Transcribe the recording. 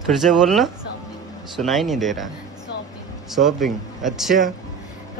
फिर से बोलना, सुनाई नहीं दे रहा। शॉपिंग। अच्छा।